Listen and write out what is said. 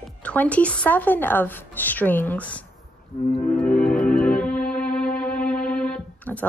27 of strings. That's a